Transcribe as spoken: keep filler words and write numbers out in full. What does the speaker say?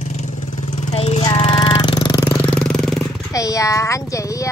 Thì à, thì à, anh chị.